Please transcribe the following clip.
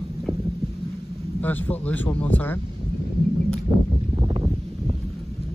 There's Footloose one more time.